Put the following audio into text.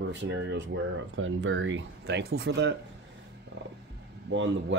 Of scenarios where I've been very thankful for that. One, the